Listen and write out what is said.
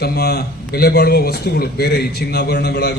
ತಮ್ಮ ಬೆಲೆ ಬಾಳುವ ವಸ್ತುಗಳು ಬೇರೆ ಈ ಚಿನ್ನಾಭರಣಗಳಾಗಲಿ.